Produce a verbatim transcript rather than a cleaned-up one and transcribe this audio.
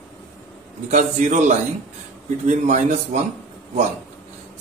because zero lying between minus one, one.